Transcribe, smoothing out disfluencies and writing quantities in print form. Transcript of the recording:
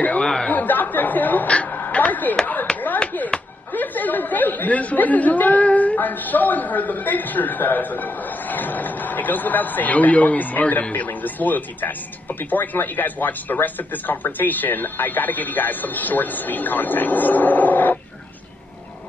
You a doctor too? Marcus, Marcus, this is a date. This is a date. I'm showing her the pictures that I took of her. It goes without saying that Marcus ended up failing this loyalty test. But before I can let you guys watch the rest of this confrontation, I gotta give you guys some short, sweet context.